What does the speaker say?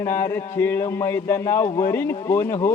खेळ मैदानावरील कोण हो.